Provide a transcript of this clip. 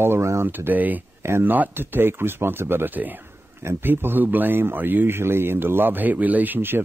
All around today, and not to take responsibility. And people who blame are usually into love-hate relationships.